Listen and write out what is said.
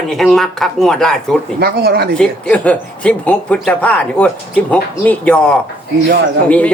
นี่แห่งมักคักงวดล่าสุดนี่ มาของวันนี้ 16 พฤษภานี่โอ้ย16 มิยอ มียอด มิ